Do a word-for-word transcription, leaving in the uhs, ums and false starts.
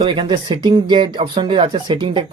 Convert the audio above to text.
তো এখান থেকে সেটিং যে অপশনটি আছে, সেটিংটা।